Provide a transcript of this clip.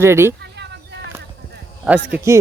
Ready. আজকে কি?